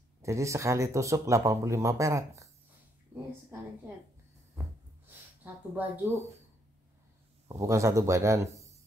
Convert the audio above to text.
Jadi sekali tusuk 85 perak. Ini sekali jahit. Satu baju. Bukan satu badan.